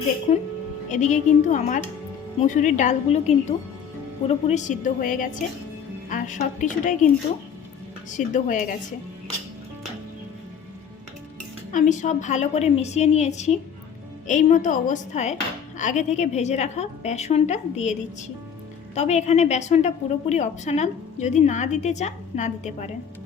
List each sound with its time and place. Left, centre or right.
0.3 s a woman's voice: left
8.1 s a woman's voice: left
11.7 s a woman's voice: left